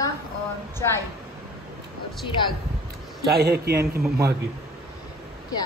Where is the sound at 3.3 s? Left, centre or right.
Right.